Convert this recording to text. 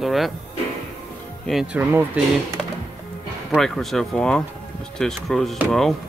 It. You need to remove the brake reservoir. There's two screws as well.